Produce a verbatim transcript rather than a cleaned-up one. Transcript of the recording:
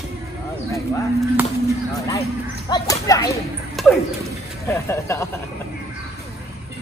Rồi, hay quá. Rồi đây. Đây.